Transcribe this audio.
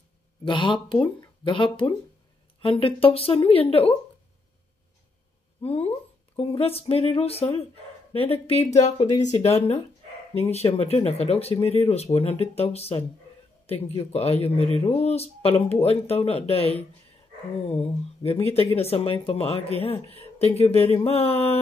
Gahapon, 100,000 no yan daog. Congrats, Mary Rose, ha. Na nag-PM da ako din si Dana. Ningi siya, madre, nakadaog si Mary Rose, 100,000. Thank you kaayo, Mary Rose. Palambuan taw na day. Oh, gamita gina sa maayong pamaagi ha. Thank you very much.